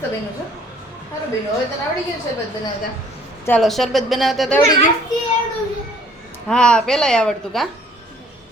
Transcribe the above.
બન્યું છે, સારું બન્યું. હવે તને આવડી ગયું શરબત બનાવતા? ચાલો, શરબત બનાવતા તો આવડી ગયું. હા, પેલાય આવડતું કા?